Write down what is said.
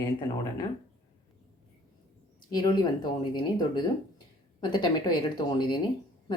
ಅಂತ ನೋಡೋಣ. ಈರುಳ್ಳಿ ಒಂದು ತೊಗೊಂಡಿದ್ದೀನಿ ದೊಡ್ಡದು, ಮತ್ತು ಟೊಮೆಟೊ 2 ತೊಗೊಂಡಿದ್ದೀನಿ.